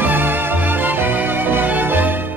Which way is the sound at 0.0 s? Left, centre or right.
Right.